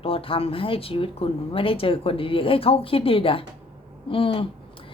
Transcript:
ตัวทำให้ชีวิตคุณไม่ได้เจอคนดีๆเอ้ยเขาคิดดีนะ